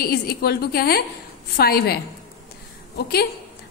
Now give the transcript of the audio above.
Is equal to क्या है, 5 है। ओके।